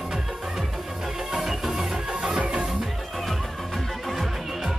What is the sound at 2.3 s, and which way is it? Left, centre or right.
Music, right.